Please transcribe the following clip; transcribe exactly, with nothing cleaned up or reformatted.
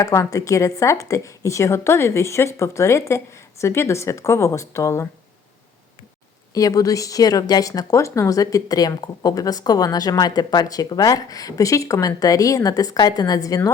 Як вам такі рецепти і чи готові ви щось повторити собі до святкового столу? Я буду щиро вдячна кожному за підтримку. Обов'язково нажимайте пальчик вверх, пишіть коментарі, натискайте на дзвіночок.